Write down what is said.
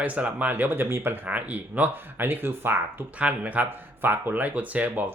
สลับมาเดี๋ยวมันจะมีปัญหาอีกเนาะอันนี้คือฝากทุกท่านนะครับ ฝากกดไลค์กดแชร์บอก